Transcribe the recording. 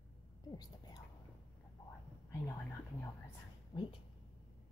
There's the bell. Good boy. I know I'm knocking you over. Sorry. Wait.